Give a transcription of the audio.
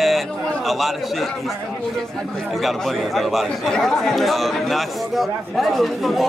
A lot of shit. He's got a funny. He said a lot of shit. Nice.